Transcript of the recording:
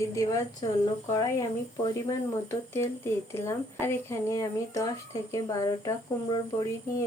দেওয়ার জন্য কড়াই আমি পরিমাণ মতো তেল দিয়ে দিলাম। আর এখানে আমি 10 থেকে 12টা কুমড়োর বড়ি নিয়ে।